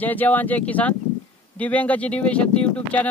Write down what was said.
जय जवान जय किसान. दिव्यांगाची दिव्य शक्ती यूट्यूब चॅनल.